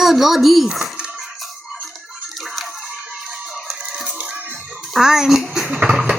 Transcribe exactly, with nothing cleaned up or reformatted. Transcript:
Lodies. I'm.